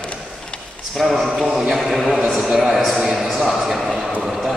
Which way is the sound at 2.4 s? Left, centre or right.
Centre.